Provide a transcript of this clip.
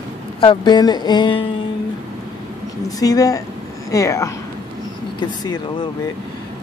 I've been in, can you see that? Yeah, you can see it a little bit.